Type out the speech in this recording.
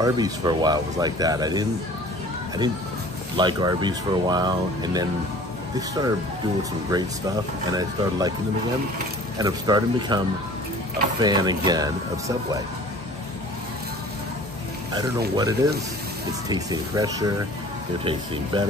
Arby's for a while was like that. I didn't like Arby's for a while, and then they started doing some great stuff, and I started liking them again, and I'm starting to become a fan again of Subway. I don't know what it is. It's tasting fresher. They're tasting better.